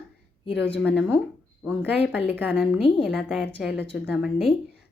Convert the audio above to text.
ఈరోజు మనము వంకాయ పల్లికారంని ఎలా తయారు చేయాలో చూద్దామండి.